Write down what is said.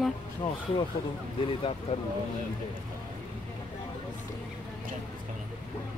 No, solo la foto delle tartarughe, non di te.